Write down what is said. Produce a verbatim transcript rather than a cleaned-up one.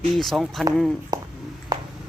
ปี สองพัน